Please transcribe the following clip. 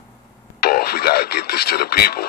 Off. We gotta get this to the people.